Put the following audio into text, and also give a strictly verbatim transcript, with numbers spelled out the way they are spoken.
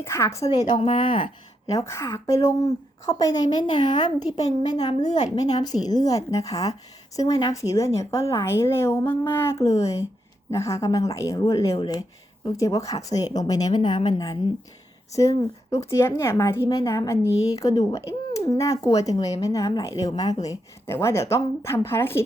ขากเสลดออกมา แล้วขากไปลงเข้าไปในแม่น้ำที่เป็นแม่น้ำเลือด แม่น้ำสีเลือดนะคะ ซึ่งแม่น้ำสีเลือดเนี่ยก็ไหลเร็วมากๆเลยนะคะกำลังไหลอย่างรวดเร็วเลย ลูกเจี๊ยบก็ขากเสลดลงไปในแม่น้ำอันนั้น ซึ่งลูกเจี๊ยบเนี่ยมาที่แม่น้ำอันนี้ก็ดูว่าน่ากลัวจังเลยแม่น้ำไหลเร็วมากเลย แต่ว่าเดี๋ยวต้องทำภารกิจ